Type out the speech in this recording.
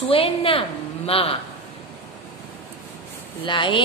Suena ma. La